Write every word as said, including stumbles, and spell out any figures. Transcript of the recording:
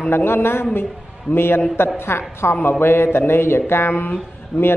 ហ្នឹងណា មានទិដ្ឋធម្មវេទនីយកម្ម មាន។